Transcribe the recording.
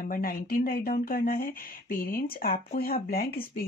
Number 19 write down करना है। Parents, आपको यहाँ ब्लैंक स्पेस।